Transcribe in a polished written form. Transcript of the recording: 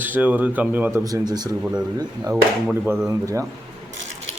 ஒரு கம்பி மத்தப்பு செஞ்சு வச்சிருக்கு போல இருக்குது. அது ஓப்பன் பண்ணி பார்த்தா தான் தெரியும்.